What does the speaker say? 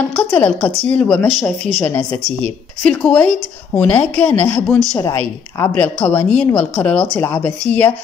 قتل القتيل ومشى في جنازته. في الكويت هناك نهب شرعي عبر القوانين والقرارات العبثية.